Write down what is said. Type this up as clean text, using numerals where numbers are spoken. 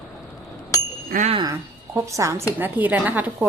ครบ 30 นาทีแล้วนะคะทุกคน